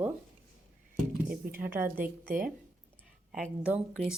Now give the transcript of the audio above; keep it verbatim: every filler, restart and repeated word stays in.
এই পিঠাটা দেখতে একদম ক্রিস্পি।